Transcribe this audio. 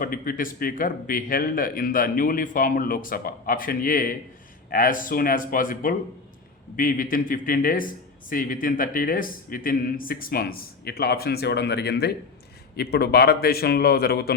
Deputy Speaker be held in the newly formed Lok Sabha? Option A, as soon as possible. B, within 15 days. C, within 30 days. Within 6 months. ఇట్లా options ఇవ్వడం జరిగింది. ఇప్పుడు భారతదేశంలో జరుగుతున్న